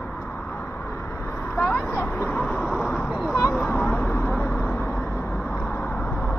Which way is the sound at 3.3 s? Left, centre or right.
Left.